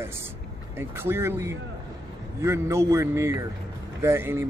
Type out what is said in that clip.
And clearly, you're nowhere near that anymore.